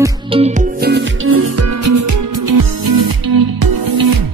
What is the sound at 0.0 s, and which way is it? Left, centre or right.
Music, centre.